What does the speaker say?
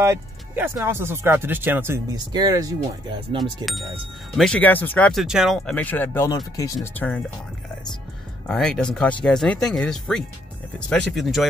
You guys can also subscribe to this channel too. Be as scared as you want, guys. No, I'm just kidding, guys. But make sure you guys subscribe to the channel and make sure that bell notification is turned on, guys. All right, it doesn't cost you guys anything. It is free, especially if you enjoy.